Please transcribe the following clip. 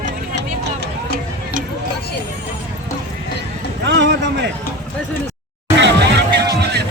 ક્યાં હો તમે?